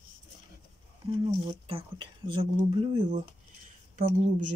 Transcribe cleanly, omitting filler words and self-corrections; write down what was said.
Ну вот так вот заглублю его поглубже.